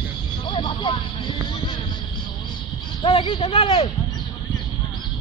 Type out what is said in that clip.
Dale, Cristian, dale.